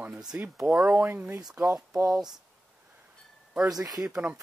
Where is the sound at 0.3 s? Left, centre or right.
Right.